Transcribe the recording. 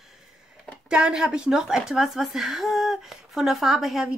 Dann habe ich noch etwas, was von der Farbe her